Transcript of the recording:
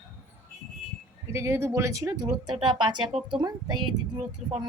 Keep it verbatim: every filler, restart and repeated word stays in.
এটা যেহেতু বলেছিল দূরত্বটা পাঁচ একক তোমার, তাই ওই দূরত্বের ফর্মুলা।